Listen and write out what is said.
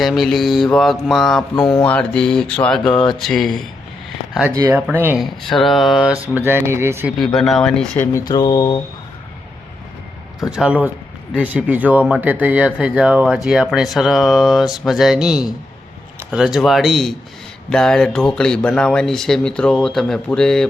Family વોગમાં આપનું હાર્દિક સ્વાગત છે. આજે આપણે સરસ મજાની રેસીપી બનાવવાની છે મિત્રો. તો ચાલો, રેસીપી જોવા માટે તૈયાર થઈ જાઓ. આજે આપણે સરસ મજાની રજવાડી દાળ ઢોકળી બનાવવાની છે મિત્રો. તમે પૂરે.